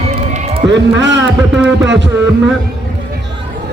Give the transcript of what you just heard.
เป็น5-0นะ